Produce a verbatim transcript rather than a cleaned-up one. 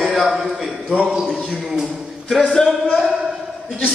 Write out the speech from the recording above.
Wera muri twe. Donc ikintu très simple.